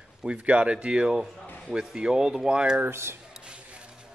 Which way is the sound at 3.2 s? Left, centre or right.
Centre.